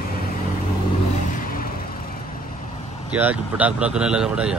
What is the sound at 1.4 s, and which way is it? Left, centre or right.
Vehicle, left.